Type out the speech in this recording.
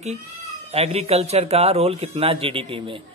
कि एग्रीकल्चर का रोल कितना जीडीपी में।